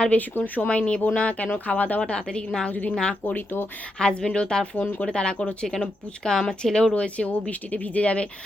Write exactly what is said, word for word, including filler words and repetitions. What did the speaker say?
আর বেশিক্ষণ সময় নেব না, কেন খাওয়া দাওয়া তাড়াতাড়ি না যদি না করি তো হাজব্যান্ডও তার ফোন করে তাড়া করছে, কেন পুচকা আমার ছেলেও রয়েছে, ও বৃষ্টিতে ভিজে যাবে।